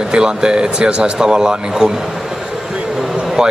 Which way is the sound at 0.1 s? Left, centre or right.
Right.